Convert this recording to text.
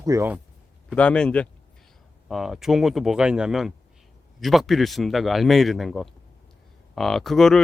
하고요. 그 다음에 이제 좋은 건 또 뭐가 있냐면 유박비료 있습니다. 그 알맹이로 된 것. 그거를.